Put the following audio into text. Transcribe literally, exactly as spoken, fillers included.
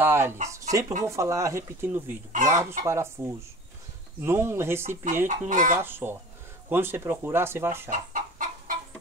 Detalhes. Sempre vou falar repetindo no vídeo. Guarda os parafusos num recipiente, num lugar só. Quando você procurar, você vai achar.